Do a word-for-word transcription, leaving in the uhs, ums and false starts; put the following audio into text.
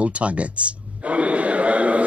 Targets.